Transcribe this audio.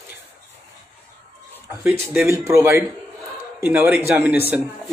which they will provide in our examination.